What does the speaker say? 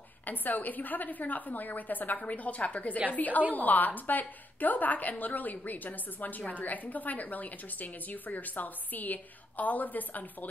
And so if you're not familiar with this, I'm not going to read the whole chapter because it would be a lot, but go back and literally read Genesis 1, 2, and 3. I think you'll find it really interesting as you for yourself see all of this unfolding.